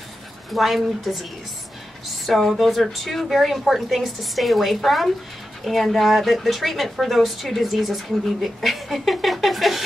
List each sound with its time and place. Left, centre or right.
0.5 s a woman's voice: centre
2.2 s a woman's voice: centre